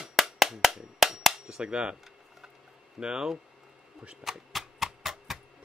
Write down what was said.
Okay, just like that. Now, push back.